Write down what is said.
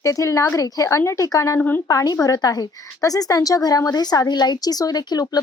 तेथील नागरिक हे अन्य ठिकाणांहून पाणी भरत आहेत. तसेच त्यांच्या घरामध्ये साधी लाईटची सोय देखील उपलब्ध.